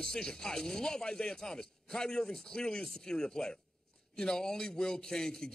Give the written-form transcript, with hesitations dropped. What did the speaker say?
Decision. I love Isaiah Thomas. Kyrie Irving's clearly the superior player. You know, only Will Cain can.